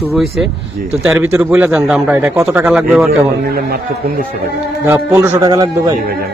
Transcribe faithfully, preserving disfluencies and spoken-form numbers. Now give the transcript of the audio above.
শুরু হয়েছে। জি। তো তার ভিতরে বলে দেন দামটা, এটা কত টাকা লাগবে বা কেমন? নিলাম মাত্র পনেরোশো টাকা। পনেরোশো টাকা লাগবে ভাই? জি ভাইজান।